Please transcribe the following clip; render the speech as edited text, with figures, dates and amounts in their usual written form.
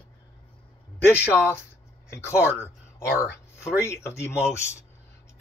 Bischoff, and Carter are three of the most